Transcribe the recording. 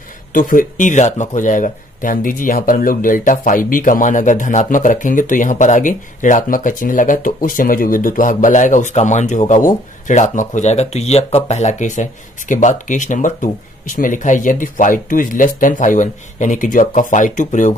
तो फिर ई ऋणात्मक हो जाएगा। ध्यान दीजिए, यहाँ पर हम लोग delta phi B का मान अगर धनात्मक रखेंगे तो यहाँ पर आगे ऋणात्मक का चिन्ह लगा, तो उस समय जो विद्युत वाहक बल आएगा उसका मान जो होगा वो ऋणात्मक हो जाएगा। तो ये आपका पहला केस है। इसके बाद केस नंबर 2, इसमें लिखा है यदि phi 2 is less than phi 1, यानी कि जो आपका phi 2 प्रयोग।